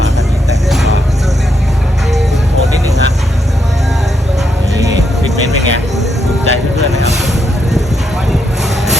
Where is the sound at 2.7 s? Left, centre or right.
Centre.